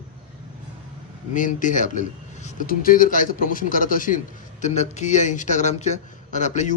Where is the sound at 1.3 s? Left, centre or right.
Left.